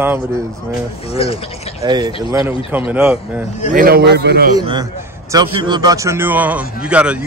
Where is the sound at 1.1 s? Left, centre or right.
Left.